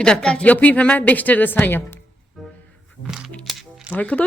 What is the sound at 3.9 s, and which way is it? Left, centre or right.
Speech, left.